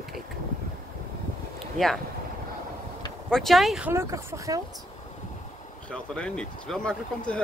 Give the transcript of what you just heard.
Ik. Ja. Word jij gelukkig van geld? Geld alleen niet. Het is wel makkelijk om te hebben.